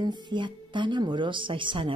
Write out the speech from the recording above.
Tan amorosa y sanadora.